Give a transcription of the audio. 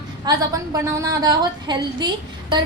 आज आपण बनवणार आहोत हेल्दी.